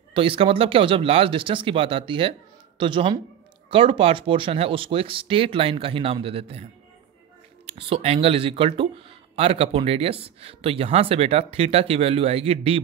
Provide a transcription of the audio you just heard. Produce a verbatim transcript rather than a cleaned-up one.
तो इसका मतलब क्या हो, जब लार्ज डिस्टेंस की बात आती है तो जो हम curved part portion है उसको एक स्ट्रेट लाइन का ही नाम दे देते हैं। So angle is equal to arc upon radius. तो यहाँ से बेटा थीटा की वैल्यू आएगी डी।